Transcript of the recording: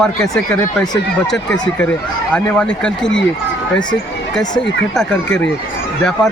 कैसे करें, पैसे की बचत कैसे करें, आने वाले कल के लिए पैसे कैसे इकट्ठा करके रहे, व्यापार।